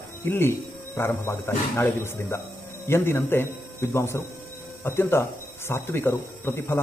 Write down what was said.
ಇಲ್ಲಿ ಪ್ರಾರಂಭವಾಗುತ್ತಾ ಇದೆ ನಾಳೆ ದಿವಸದಿಂದ. ಎಂದಿನಂತೆ ವಿದ್ವಾಂಸರು, ಅತ್ಯಂತ ಸಾತ್ವಿಕರು, ಪ್ರತಿಫಲ.